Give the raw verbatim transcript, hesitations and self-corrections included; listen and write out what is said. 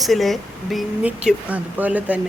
ബിന്നിക്കും അതുപോലെ തന്നെ.